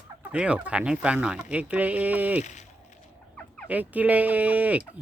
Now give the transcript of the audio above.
เร็วขันให้ฟังหน่อย เอกเลเอก เอกกิเลเอก